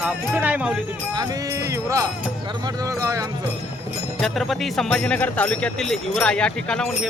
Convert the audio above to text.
कुठून आहे माऊली तुम्ही? आम्ही हिवरा, करमाडजवळ गाव आहे आमचं. छत्रपती संभाजीनगर तालुक्यातील हिवरा या ठिकाणाहून हे.